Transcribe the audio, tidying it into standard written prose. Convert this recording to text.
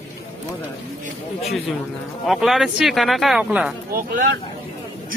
300 mingdan. Oqlarichi qanaqa oqlar? Oqlar.